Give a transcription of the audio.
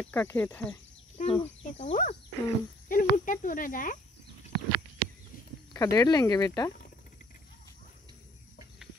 का खेत है। भुट्टे का वो। चलो भुट्टा तोड़ा जाए। खदेड़ लेंगे बेटा।